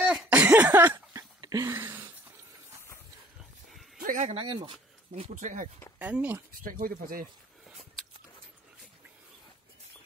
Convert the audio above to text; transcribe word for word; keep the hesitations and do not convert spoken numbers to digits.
Trek hai kanang en mo. Manipur trek hai. Ani. Strike hoi de phajai.